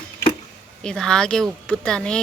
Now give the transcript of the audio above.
ಇದು ಹಾಗೆ ಉಬ್ಬುತ್ತಾನೇ.